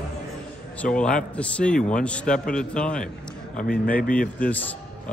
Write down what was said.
So we'll have to see one step at a time. I mean, maybe if this